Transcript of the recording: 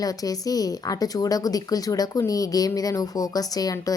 వచ్చేసి అటు చూడకు, దిక్కులు చూడకు, నీ గేమ్ మీద నువ్వు ఫోకస్ చేయి అంటూ.